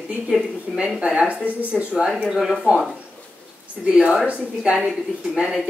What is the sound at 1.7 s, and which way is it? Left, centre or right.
Speech, centre.